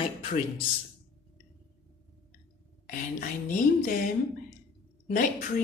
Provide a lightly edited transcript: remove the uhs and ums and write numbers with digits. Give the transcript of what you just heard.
Night Prince. And I named them Night Prince.